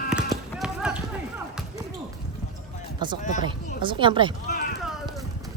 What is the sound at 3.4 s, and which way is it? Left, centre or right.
Speech, centre.